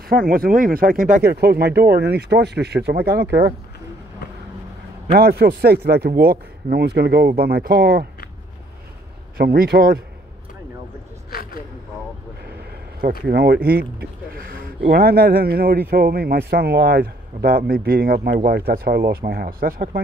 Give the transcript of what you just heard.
Front and wasn't leaving, so I came back here to close my door, and then he starts this shit. So I'm like, I don't care. Now I feel safe that I could walk. No one's going to go by my car. Some retard. I know, but just don't get involved with him. Fuck, you know what? When I met him, you know what he told me? My son lied about me beating up my wife. That's how I lost my house. That's how come I